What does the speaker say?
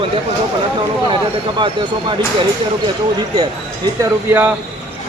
53, 54, 58, 59, 18 12, 1305, 70, 70 રૂપિયા, 14 70, 70 રૂપિયા.